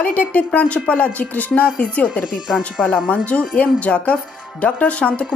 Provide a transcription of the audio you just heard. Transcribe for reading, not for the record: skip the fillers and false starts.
Polytechnic ಪ್ರಾಂಶುಪಾಲ G Krishna, physiotherapy ಪ್ರಾಂಶುಪಾಲ ಮಂಜು M ಜಾಕಫ್, doctor.